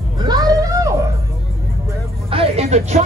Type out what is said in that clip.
Light it up. Hey, is the